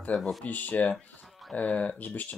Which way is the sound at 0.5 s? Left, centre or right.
Left.